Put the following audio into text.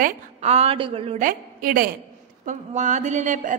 ആടുകളുടെ ഇടയൻ. അപ്പം വാതിലിനെ